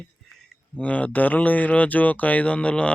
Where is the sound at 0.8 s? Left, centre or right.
Left.